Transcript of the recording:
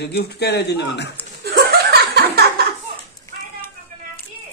Gift के ल्याइदिने भने?